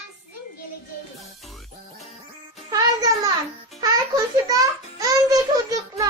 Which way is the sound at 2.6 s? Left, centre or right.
Centre.